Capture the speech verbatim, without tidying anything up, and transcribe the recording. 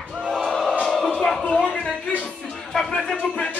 O quarto homem da Eclipse, te apresento o Pedrinho.